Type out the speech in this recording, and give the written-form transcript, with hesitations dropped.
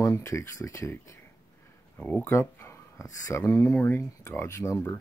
One takes the cake. I woke up at 7 in the morning, God's number.